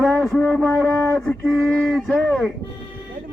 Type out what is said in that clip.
Sadashiva Maharaj Ki Jai.